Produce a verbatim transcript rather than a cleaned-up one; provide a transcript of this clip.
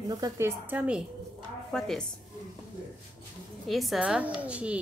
Look at this. Tell me, what is? It's a cheese.